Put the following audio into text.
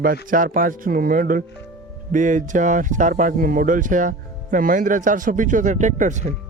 4-5નું model, 2004-5નું model છે આ. અને મહિન્દ્રા 475 ટ્રેક્ટર છે.